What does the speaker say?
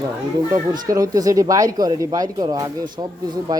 উঠোনটা পরিষ্কার হইতেছে, এটি বাইর কর, এটি বাইর করো আগে সব কিছু।